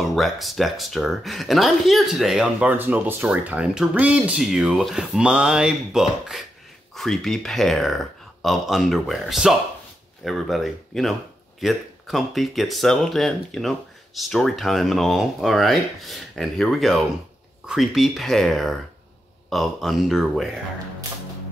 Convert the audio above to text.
Rex Dexter, and I'm here today on Barnes & Noble Storytime to read to you my book, Creepy Pair of Underwear. So, everybody, you know, get comfy, get settled in, you know, story time and all, all right? And here we go, Creepy Pair of Underwear.